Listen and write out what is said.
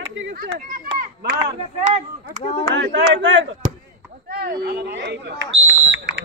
মার। তাই তাই।